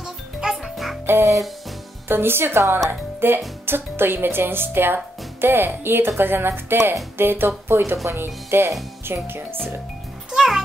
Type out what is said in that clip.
どうしますか？ 2週間会わないで、ちょっとイメチェンして会って、家とかじゃなくてデートっぽいとこに行ってキュンキュンする。付き合う。